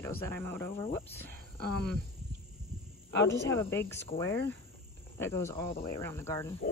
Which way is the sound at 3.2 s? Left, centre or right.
Centre.